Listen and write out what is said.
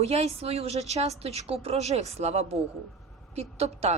Бо я й свою вже часточку прожив, слава Богу, підтоптав.